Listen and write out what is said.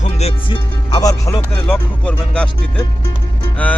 দেখছি, আবার ভালো করে লক্ষ্য করবেন গাছটিতে।